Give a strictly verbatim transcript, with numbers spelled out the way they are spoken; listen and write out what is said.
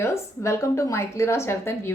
Welcome to Mythili Raj Health and Beauty.